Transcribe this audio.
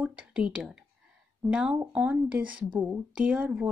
Fourth reader. Now on this bow there